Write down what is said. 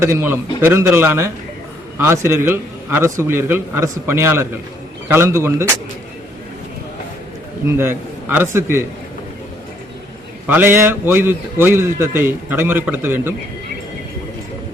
மூலம் பெருந்திரளான ஆசிரியர்கள், அரசு ஊழியர்கள், அரசு பணியாளர்கள் கலந்து கொண்டு இந்த அரசுக்கு பழைய ஓய்வு திட்டத்தை நடைமுறைப்படுத்த வேண்டும்.